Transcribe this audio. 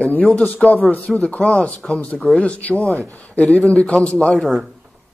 And you'll discover through the cross comes the greatest joy. It even becomes lighter.